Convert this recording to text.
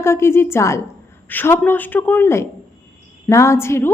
টাকা কেজি চাল সব নষ্ট করলে? না আছে রূপ।